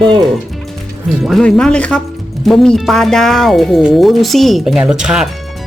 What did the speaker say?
โอ้โหอร่อยมากเลยครับบะหมี่ปลาดาวโอ้โหดูสิ เป็นไงรสชาติ